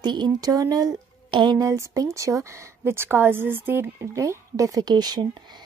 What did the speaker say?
The internal anal sphincter, which causes the defecation.